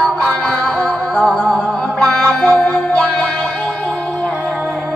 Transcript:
Đạo cùng là thương giai.